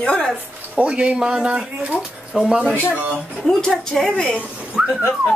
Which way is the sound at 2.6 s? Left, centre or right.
Left.